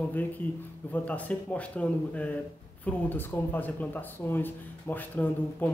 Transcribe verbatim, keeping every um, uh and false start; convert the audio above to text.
Vão ver que eu vou estar sempre mostrando é, frutas, como fazer plantações, mostrando